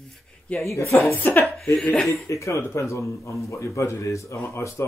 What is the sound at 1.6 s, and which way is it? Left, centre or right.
Speech, centre.